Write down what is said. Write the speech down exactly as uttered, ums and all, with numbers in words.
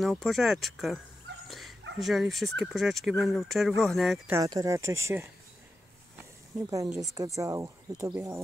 Porzeczkę. Jeżeli wszystkie porzeczki będą czerwone jak ta, to raczej się nie będzie zgadzało, że to białe.